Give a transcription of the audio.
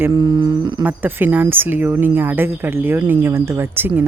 மற்ற ஃபினான்ஸ்லேயோ நீங்கள் அடகு கடையிலையோ நீங்கள் வந்து வச்சிங்கன்னா.